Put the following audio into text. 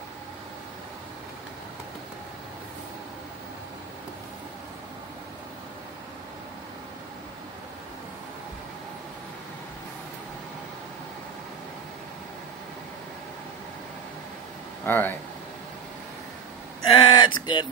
Alright. That's good.